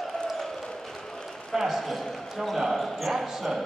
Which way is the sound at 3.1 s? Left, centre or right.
Centre.